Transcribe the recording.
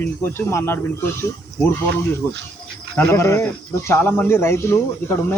పిండుకోవచ్చు, మన్నాడు పిండుకోవచ్చు, 3 పూటలు చూసుకోవచ్చు. ఎందుకంటే ఇప్పుడు చాలా మంది రైతులు ఇక్కడ ఉన్న.